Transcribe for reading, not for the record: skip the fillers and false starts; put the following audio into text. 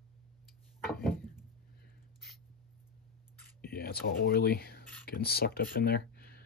Yeah, it's all oily, getting sucked up in there.